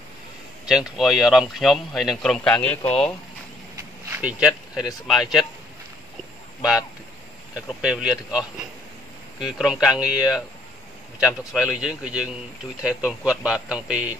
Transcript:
អញ្ចឹងធ្វើឲ្យអារម្មណ៍ខ្ញុំហើយនិងក្រុមការងារក៏ពេញចិត្តហើយនិងសប្បាយចិត្តបាទតែគ្រប់ពេលវេលាទាំងអស់គឺក្រុមការងារប្រចាំស្រុកស្វាយលើយើងគឺយើងជួយថែទាំគាត់បាទតាំងពី។